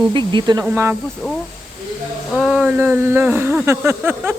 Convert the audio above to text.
Tubig dito na umagos, oh. Oh, lala.